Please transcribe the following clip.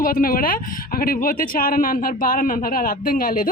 పోతున్నా కూడా అక్కడికి పోతే చారన్న అంటున్నారు, బారన్న అంటున్నారు, అది అర్థం కాలేదు.